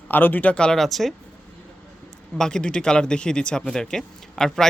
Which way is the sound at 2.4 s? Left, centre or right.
Centre.